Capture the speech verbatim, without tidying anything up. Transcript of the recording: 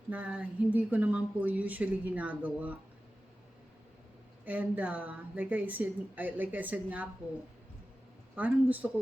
Na hindi ko naman po usually ginagawa. And uh, like I said, I- like I said nga po, parang gusto ko.